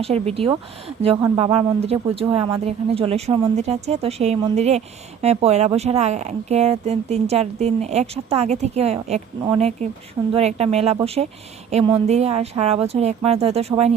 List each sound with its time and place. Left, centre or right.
0.0 s a woman's voice: centre